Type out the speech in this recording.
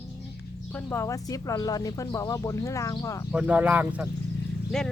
เพิ่นบอกว่า10หลอนๆนี่เพิ่นบอกว่าบนหรือล่างพ่อ เพิ่นว่าล่างซั่น เน้น